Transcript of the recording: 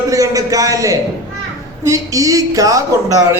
കണ്ട കായല്ലേ? ഈ കാ കൊണ്ടാണ്.